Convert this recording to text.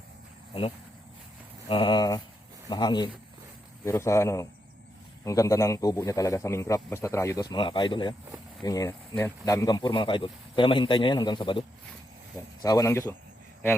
Ano? Mahangin. Pero sa ano, ang ganda ng tubo niya talaga sa main crop. Basta Triodos, mga ka-idol, ayan. Yan, yan, yan. Daming gampur, mga ka-idol. Kaya mahintay niya yan hanggang Sabado. Ayan. Sa awa ng Diyos, oh. Ayan.